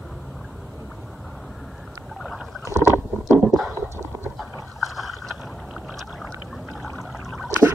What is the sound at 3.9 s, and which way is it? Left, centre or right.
Horse, right.